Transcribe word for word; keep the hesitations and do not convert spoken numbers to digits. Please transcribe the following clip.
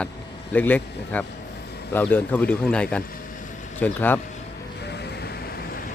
เล็กๆนะครับ เราเดินเข้าไปดูข้างในกัน เชิญครับ